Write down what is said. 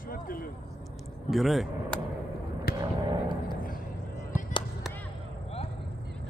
Gerai.